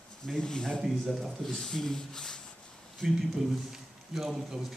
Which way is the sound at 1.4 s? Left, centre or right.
Centre.